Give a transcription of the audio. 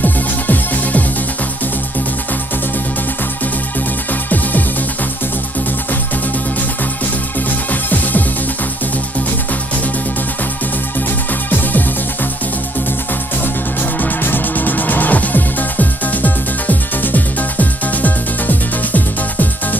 (no speech)